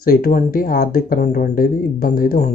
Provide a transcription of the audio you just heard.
So ఎటువంటి ఆర్థికపరమైనటువంటి ఇబ్బంది అయితే ఉండదు.